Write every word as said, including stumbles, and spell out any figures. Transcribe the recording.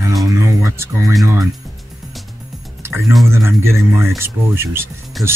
And I'll know what's going on. I know that I'm getting my exposures, 'cause